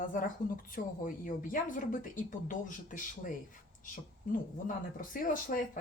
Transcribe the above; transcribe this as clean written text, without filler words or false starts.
За рахунок цього і об'єм зробити, і подовжити шлейф. Щоб, ну, вона не просила шлейф,